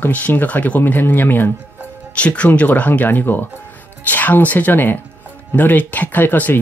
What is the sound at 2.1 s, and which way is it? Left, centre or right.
Speech, centre.